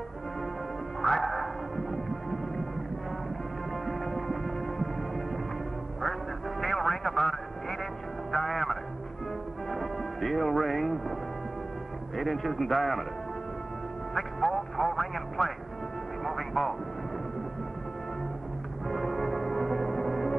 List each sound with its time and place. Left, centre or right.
1.0 s whale vocalization: centre
3.8 s music: centre
6.6 s music: centre
12.2 s a man's voice: centre
14.1 s music: centre
18.9 s music: centre